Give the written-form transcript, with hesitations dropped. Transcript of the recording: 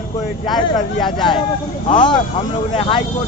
को रिटायर कर दिया जाए। और हम लोग ने हाई कोर्ट।